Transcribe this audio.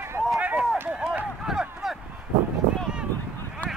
Come on, come on.